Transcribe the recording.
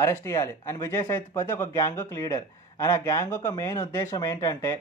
Arrest చేయాలి. And Vijay Sethupathi ఒక gang leader. And ఆ గ్యాంగ్ యొక్క మెయిన్ ఉద్దేశం ఏంటంటే